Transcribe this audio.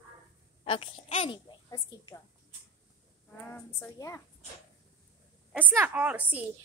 Okay, anyway, let's keep going. So yeah. That's not all to see.